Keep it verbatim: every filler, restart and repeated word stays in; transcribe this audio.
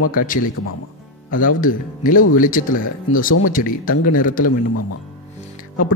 காட்சியளிக்குமாமா. அதாவது நிலவு வெளிச்சத்தில் இந்த சோமச்செடி தங்க நிறத்தில் மின்னுமாமா. அப்படி.